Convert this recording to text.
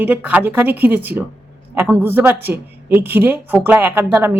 খাজে খাজে খিদে ছিল। এখন বুঝতে পারছে এই খিদে ফোকলা একার দ্বারা।